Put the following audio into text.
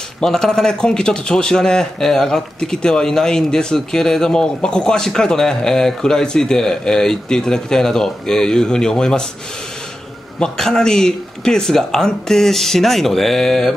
なかなかね、今季ちょっと調子がね、上がってきてはいないんですけれども、ここはしっかりとね、食らいついていっていただきたいなというふうに思います。かなりペースが安定しないので、